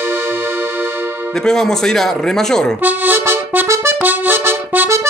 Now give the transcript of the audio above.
Después vamos a ir a re mayor.